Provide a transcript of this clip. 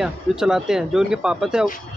जो चलाते हैं, जो उनके पापा थे।